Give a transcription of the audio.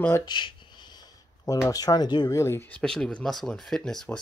Much what I was trying to do really, especially with muscle and fitness, was